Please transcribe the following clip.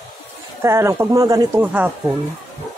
Kaya lang, pag mga ganitong hapon,